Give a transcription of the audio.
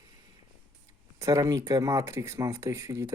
Ceramikę Matrix mam w tej chwili.